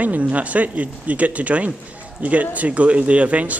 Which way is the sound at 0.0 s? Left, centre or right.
Right.